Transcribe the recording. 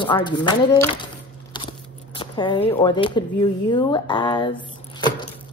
Argumentative, okay? Or they could view you as